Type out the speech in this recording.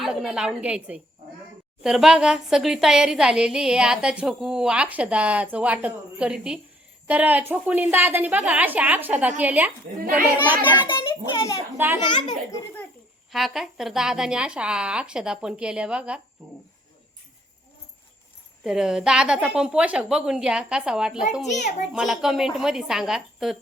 लग्न लावून घ्यायचंय. तर बघा, सगळी तयारी झालेली आहे. आता छोकू अक्षदाचं वाटप करीती. तर छोकूनी दादानी बघा अशा अक्षदा केल्या कलर. दादानी हा काय, तर दादानी अशा अक्षदा पण केल्या बघा. तर दादाचा पण पोशाख बघून घ्या, कसा वाटला तुम्ही मला कमेंट मध्ये सांगा. तर.